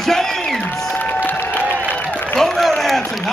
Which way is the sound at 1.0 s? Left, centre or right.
Left.